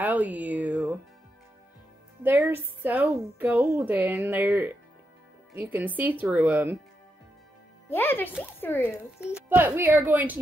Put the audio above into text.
You. They're so golden. You can see through them. Yeah, they're see-through. See? But we are going to